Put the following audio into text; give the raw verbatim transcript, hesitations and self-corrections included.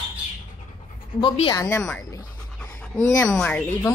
Bobear, né, Marley? Né, Marley? Vamos.